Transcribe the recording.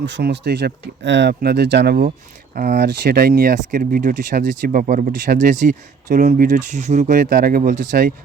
সমস্ত হিসাব আপনাদের জানাবো, আর সেটাই নিয়ে আজকের ভিডিওটি সাজিয়েছি বা পর্বটি সাজিয়েছি। চলুন ভিডিওটি শুরু করে। তার আগে বলতে চাই,